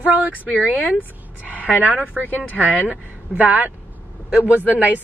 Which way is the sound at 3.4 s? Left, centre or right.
Right.